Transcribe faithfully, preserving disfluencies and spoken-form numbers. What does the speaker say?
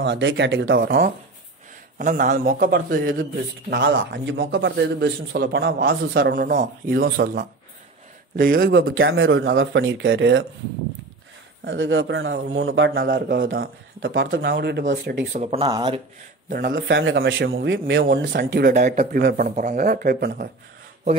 அதே கேட்டகரி தான் வரும். ஆனால் நாலு மொக்க படத்தை எது பெஸ்ட், நாலா அஞ்சு மொக்க படத்தை எது பெஸ்ட்டுன்னு சொல்லப்போனால் வாசு சரவணனும் இதுவும் சொல்லலாம். இந்த யோகி பாபு கேமியோ ரோல் நல்லா பண்ணியிருக்காரு. அதுக்கப்புறம் நான் ஒரு மூணு பாட்டு நல்லா இருக்காது தான். இந்த படத்துக்கு நான் கொடுக்கிட்ட பஸ் ரேட்டிங் சொல்லப்போனால் ஆறு. இது ஒரு நல்ல family commercial movie. மே ஒன்று சன் டிவியில் டேரெக்டாக ப்ரீமியர் பண்ண போகிறாங்க. ட்ரை பண்ணுங்கள். ஓகே.